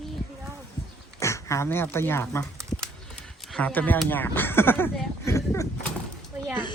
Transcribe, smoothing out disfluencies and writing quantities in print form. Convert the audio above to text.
หาแนวแต่ยากเนาะ หาแต่แนวยาก บ่อยาก